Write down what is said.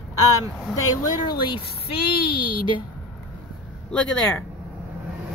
They literally feed. Look at there.